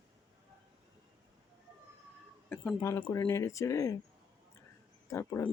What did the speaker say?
এখন ভালো করে নেড়ে চেড়ে তারপর আমি।